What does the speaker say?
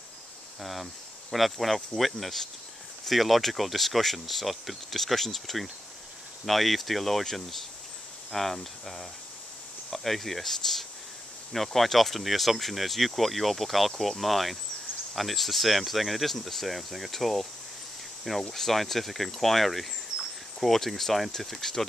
When I've witnessed theological discussions, or discussions between naive theologians and atheists, you know, quite often the assumption is you quote your book, I'll quote mine, and it's the same thing, and it isn't the same thing at all. You know, scientific inquiry, quoting scientific study.